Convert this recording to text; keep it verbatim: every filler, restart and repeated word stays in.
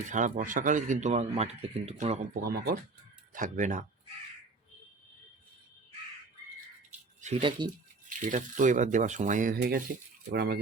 সারা বর্ষাকালে কিন্তু তোমার মাটিতে কিন্তু কোনো রকম পোকামাকড় থাকবে না। সেইটা কি? সেটা তো এবার দেওয়ার সময় হয়ে গেছে। এবার আমরা।